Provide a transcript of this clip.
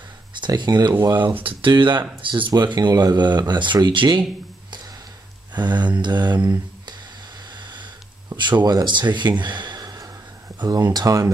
It's taking a little while to do that. This is working all over 3G, and not sure why that's taking a long time.